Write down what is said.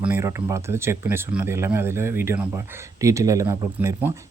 நீரோட்டம் பார்த்தது, செக் பண்ணி சொன்னது எல்லாமே அதில் வீடியோ நம்ம டீட்டெயில் எல்லாமே அப்லோட் பண்ணியிருப்போம்.